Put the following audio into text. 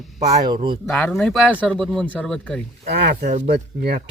પાયો રોજ. દારૂ નહીં પાયા, શરબત મન શરબત કરી. આ શરબત.